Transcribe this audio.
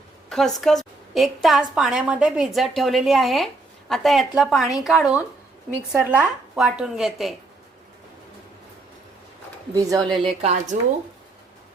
खसखस 1 तास पाण्यामध्ये भिजत ठेवलेली आहे. आता यातलं पाणी काढून मिक्सरला वाटून घेते. भिजवलेले काजू.